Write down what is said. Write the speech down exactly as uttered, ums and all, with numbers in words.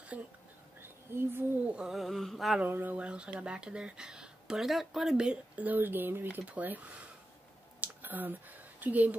Evil, um, I don't know what else I got back in there, but I got quite a bit of those games we could play. Um, two gameplay.